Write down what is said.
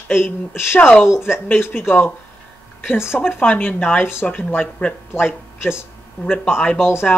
A show that makes me go, can someone find me a knife so I can just rip my eyeballs out?